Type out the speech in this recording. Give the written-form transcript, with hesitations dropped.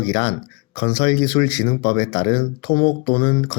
이란 건설기술진흥법에 따른 토목 또는.